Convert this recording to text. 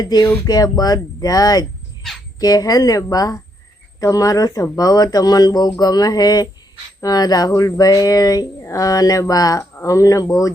એવું કે બધા જ કે હે ને બા, તમારો સ્વભાવ તમને બહુ ગમે છે. રાહુલભાઈ અને બા અમને બહુ.